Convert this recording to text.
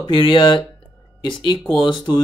Period is equals to